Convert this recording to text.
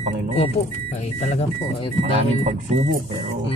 Panginoon. Opo, ay talaga po. Ay, Maraming dahil pagsubok pero.